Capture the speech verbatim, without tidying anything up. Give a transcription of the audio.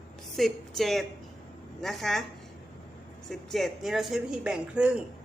สิบเจ็ด นะคะ สิบเจ็ด นี่เราใช้วิธีแบ่งครึ่ง